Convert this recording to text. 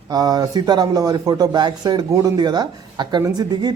సీతారాముల వారి photo back side గూడు ఉంది కదా, అక్కడ నుంచి దిగి.